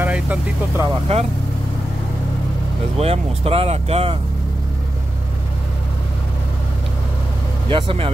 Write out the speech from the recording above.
Ahí tantito trabajar. Les voy a mostrar acá. Ya se me